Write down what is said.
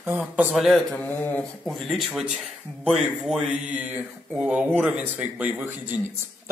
позволяют ему увеличивать боевой уровень своих боевых единиц.